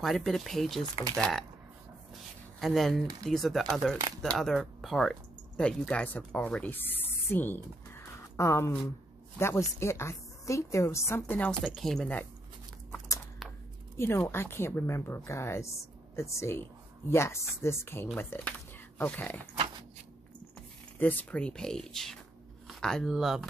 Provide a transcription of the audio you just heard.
Quite a bit of pages of that. And then these are the other part that you guys have already seen. That was it. I think there was something else that came in that, you know, I can't remember, guys. Let's see. Yes, this came with it. Okay. This pretty page. I love